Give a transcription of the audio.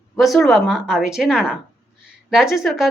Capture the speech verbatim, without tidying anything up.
વસૂલવામાં આવે છે નાણાં. રાજ્ય સરકાર.